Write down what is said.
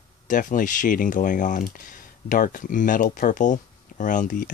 Definitely shading going on. Dark metal purple around the